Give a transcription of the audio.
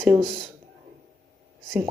Seus